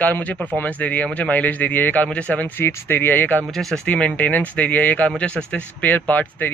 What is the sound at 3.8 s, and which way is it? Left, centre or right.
Speech, left.